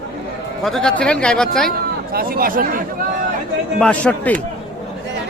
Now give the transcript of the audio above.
কত চাচ্ছিলেন গাই বাচ্চায়? 62। 62।